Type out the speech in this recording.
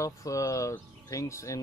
Of things in.